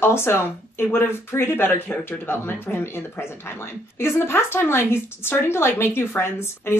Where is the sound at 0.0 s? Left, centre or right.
Left.